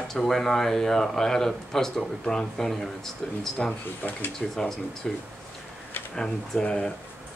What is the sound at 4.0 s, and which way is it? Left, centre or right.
Speech, left.